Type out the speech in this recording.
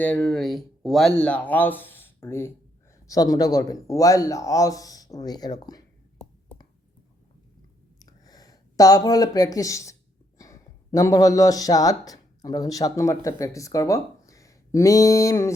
রি, ওয়াল আসরি, সদমটা করবেন ওয়াল আসরি, এরকম। তারপর হলো প্র্যাকটিস নম্বর হলো 7। আমরা এখন 7 নম্বরটা প্র্যাকটিস করব। মিম।